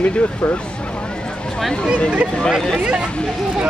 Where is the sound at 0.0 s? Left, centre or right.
Left.